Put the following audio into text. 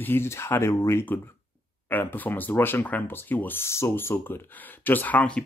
He had a really good performance. The Russian crime boss, he was so, so good. Just how he